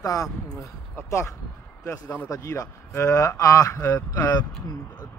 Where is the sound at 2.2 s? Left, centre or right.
Left.